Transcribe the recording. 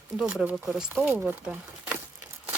Добре використовувати.